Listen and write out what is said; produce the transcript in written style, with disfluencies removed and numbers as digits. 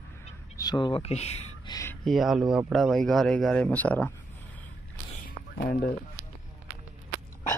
सो बाकी ये हाल हुआ पड़ा भाई गारे गारे में सारा। एंड।